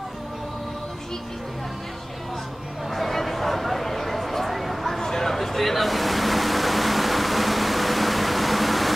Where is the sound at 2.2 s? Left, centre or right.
Centre.